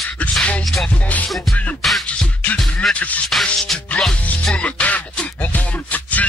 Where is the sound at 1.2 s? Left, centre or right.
Centre.